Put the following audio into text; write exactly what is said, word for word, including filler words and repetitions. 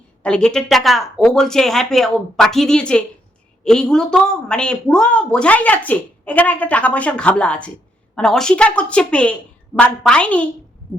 তাহলে গেটের টাকা ও বলছে হ্যাঁ পেয়ে ও পাঠিয়ে দিয়েছে। এইগুলো তো মানে পুরো বোঝাই যাচ্ছে এখানে একটা টাকা পয়সার ঘাবলা আছে। মানে অস্বীকার করছে পেয়ে বা পায়নি।